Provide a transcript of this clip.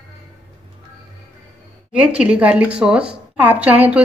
ये chilli garlic sauce, आप चाहें तो।